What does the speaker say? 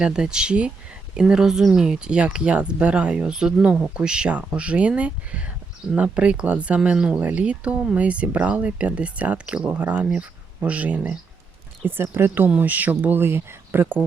Глядачі і не розуміють, як я збираю з одного куща ожини. Наприклад, за минуле літо ми зібрали 50 кілограмів ожини. І це при тому, що були.